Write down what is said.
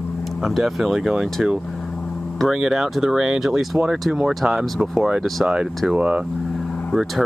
I'm definitely going to bring it out to the range at least one or two more times before I decide to return.